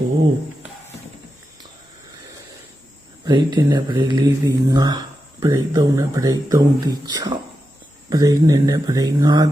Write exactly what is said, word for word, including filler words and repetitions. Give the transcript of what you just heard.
ကို ဘရိတ်တစ်နဲ့ဘရိတ်လေးသည်ငါးဘရိတ်သုံးနဲ့ဘရိတ်သုံးသည်ခြောက်ဘရိတ်နှစ်နဲ့ဘရိတ်ငါး။